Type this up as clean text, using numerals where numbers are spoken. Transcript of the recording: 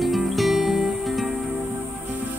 (no speech)